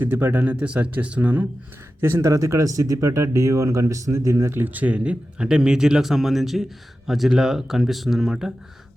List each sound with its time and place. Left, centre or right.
0.0 s speech: right
0.5 s speech: centre
2.0 s speech: right; by 8.5 s centre